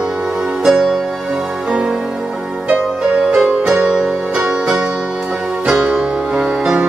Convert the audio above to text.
(no speech)